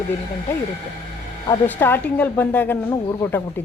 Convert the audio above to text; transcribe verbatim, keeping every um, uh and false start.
ದಿನ ಗಂಟ ಇರುತ್ತೆ. ಅದು ಸ್ಟಾರ್ಟಿಂಗಲ್ಲಿ ಬಂದಾಗ ನಾನು ಊರಿಗೆ ಹೊರ್ಟೋಗ್ಬಿಟ್ಟಿದ್ದೆ.